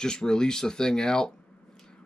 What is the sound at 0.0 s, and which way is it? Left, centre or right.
Speech, centre.